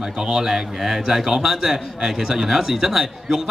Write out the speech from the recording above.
係講我靚嘅，就係講翻即係其實原來有時真係用。